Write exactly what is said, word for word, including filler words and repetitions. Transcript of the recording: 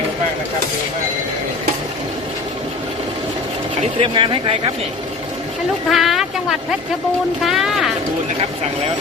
เร็วมากนะครับเร็วมากเลย อันนี้เตรียมงานให้ใครครับนี่ ให้ลูกค้าจังหวัดเพชรบูรณ์ค่ะ บูนนะครับสั่งแล้ว